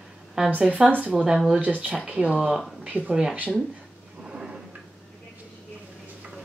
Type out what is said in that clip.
So first of all then we'll just check your pupil reactions.